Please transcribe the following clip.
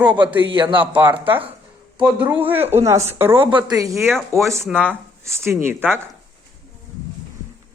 Роботи є на партах. По-друге, у нас роботи є ось на стіні, так?